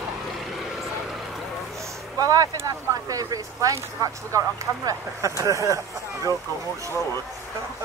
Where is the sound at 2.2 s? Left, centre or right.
Right.